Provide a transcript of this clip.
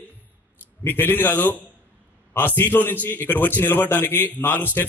మీకు తెలియదు కాదు, ఆ సీట్లో నుంచి ఇక్కడ వచ్చి నిలబడడానికి 4 స్టెప్స్.